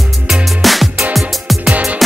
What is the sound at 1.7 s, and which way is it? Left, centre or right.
Music, centre.